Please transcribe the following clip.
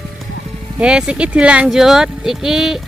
Yes, iki dilanjut. Iki.